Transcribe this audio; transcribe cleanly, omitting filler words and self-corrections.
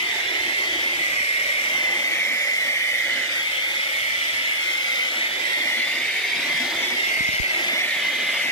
(no speech)